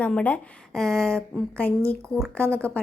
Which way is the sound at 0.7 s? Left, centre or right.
Centre.